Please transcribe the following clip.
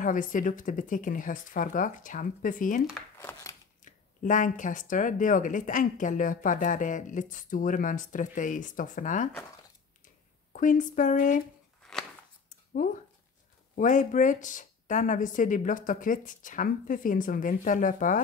Har vi sydd opp til butikken i høstfarger. Kjempefin. Lancaster, det er òg litt enkel løper der det er litt store mønstrete i stoffene. Queensbury. Weybridge, den har vi sydd i blått og hvitt. Kjempefin som vinterløper.